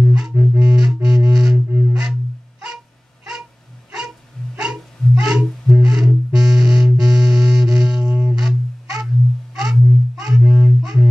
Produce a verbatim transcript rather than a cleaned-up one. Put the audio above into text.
(no speech)